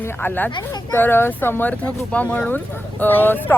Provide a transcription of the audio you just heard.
आलात तर समर्थ कृपा म्हणून.